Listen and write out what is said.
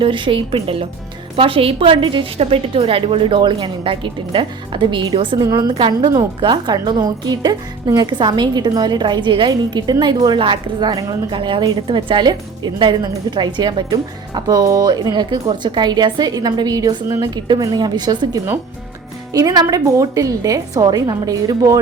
ഒരു ഷേപ്പ് ഉണ്ടല്ലോ, അപ്പോൾ ആ ഷേപ്പ് കണ്ടിട്ട് ഇഷ്ടപ്പെട്ടിട്ട് ഒരു അടിപൊളി ഡോൾ ഞാൻ ഉണ്ടാക്കിയിട്ടുണ്ട്. അത് വീഡിയോസ് നിങ്ങളൊന്ന് കണ്ടു നോക്കുക. കണ്ടു നോക്കിയിട്ട് നിങ്ങൾക്ക് സമയം കിട്ടുന്ന പോലെ ട്രൈ ചെയ്യുക. ഇനി കിട്ടുന്ന ഇതുപോലുള്ള ആക്രി സാധനങ്ങളൊന്നും കളയാതെ എടുത്ത് വെച്ചാൽ എന്തായാലും നിങ്ങൾക്ക് ട്രൈ ചെയ്യാൻ പറ്റും. അപ്പോൾ നിങ്ങൾക്ക് കുറച്ചൊക്കെ ഐഡിയാസ് നമ്മുടെ വീഡിയോസിൽ നിന്ന് കിട്ടുമെന്ന് ഞാൻ വിശ്വസിക്കുന്നു. ഇനി നമ്മുടെ ബോട്ടിലിന്റെ, സോറി, നമ്മുടെ ഈ ഒരു ബോൾ.